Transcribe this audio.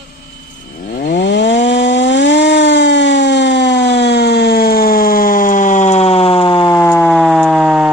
(no speech)